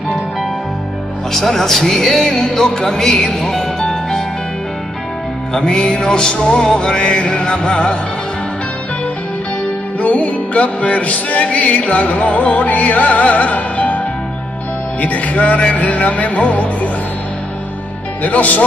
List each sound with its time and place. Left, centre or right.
1.3 s speech: centre
5.5 s music: centre
9.9 s music: left
18.2 s music: left